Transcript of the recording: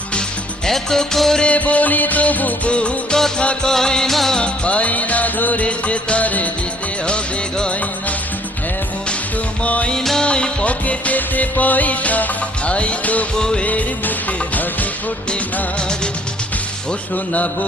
এত করে বলি তবু বউ কথা কয় না, বায়না ধরেছে তারে দিতে হবে গয়না। এমন সময় নাই পকেটেতে পয়সা, তাই তো বউয়ের মুখে হাসি ফোটে না রে। ও সোনা।